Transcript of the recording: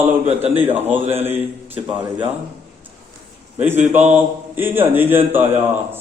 လုံးအတွက် တနေ့တာဟောသတင်းလေးဖြစ်ပါတယ်ဗျာ။ မိတ်ဆွေပေါင်း အေးမြငြိမ်းချမ်းသာယာ။